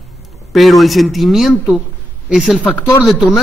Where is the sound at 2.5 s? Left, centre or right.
Left.